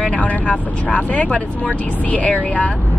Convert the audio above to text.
an hour and a half with traffic, but it's more DC area.